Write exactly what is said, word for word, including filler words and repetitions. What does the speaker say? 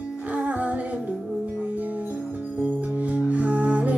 Hallelujah.